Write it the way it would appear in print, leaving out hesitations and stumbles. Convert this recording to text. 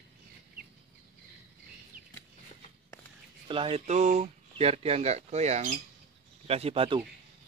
Setelah itu biar dia nggak goyang, dikasih batu.